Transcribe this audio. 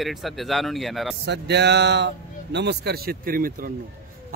Rate सध्या जाणून घेणार आहोत. सध्या नमस्कार शेतकरी मित्रांनो.